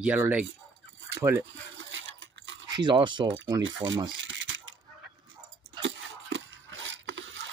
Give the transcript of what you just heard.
Yellow leg pullet. She's also only 4 months.